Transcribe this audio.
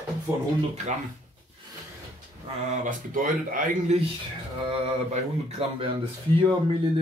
Von 100 Gramm. Was bedeutet eigentlich, bei 100 Gramm wären das 4 ml.